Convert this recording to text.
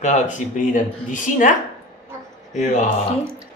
Kak si priden? Disi, ne? Ja.